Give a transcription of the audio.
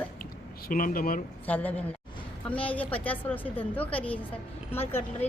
શું નામ તમારું? શારદાબેન. અમે આજે 50 વર્ષથી ધંધો કરીએ છીએ સાહેબ. અમારે કટલરી.